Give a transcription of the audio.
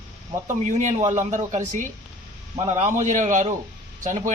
మొత్తం యూనియన్ వాళ్ళందరూ కలిసి మన రామోజీరావు గారు చనిపోయిన.